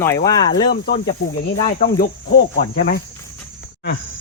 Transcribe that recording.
น่อยว่าเริ่มต้นจะปลูกอย่างนี้ได้ต้องยกโคกก่อนใช่ไหม อ่ะ